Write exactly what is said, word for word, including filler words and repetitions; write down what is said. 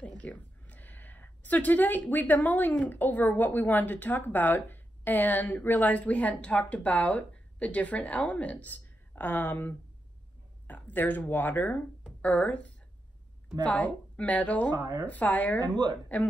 Thank you. So today we've been mulling over what we wanted to talk about and realized we hadn't talked about the different elements. Um, there's water, earth, metal, fi- metal, fire, fire, and wood. And